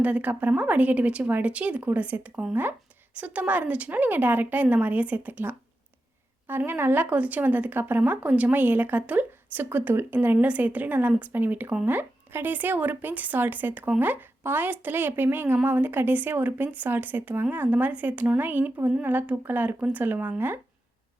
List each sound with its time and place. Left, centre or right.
0.0 s a woman's voice: right
10.3 s a woman's voice: right